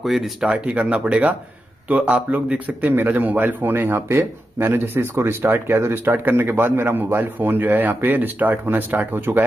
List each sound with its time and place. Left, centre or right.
0.0 s a man's voice: centre; by 9.4 s right